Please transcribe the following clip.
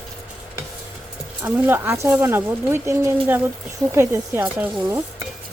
আমি হলো আচার বানাবো, 2-3 দিন যাবত শুকাইতেছি আচারগুলো।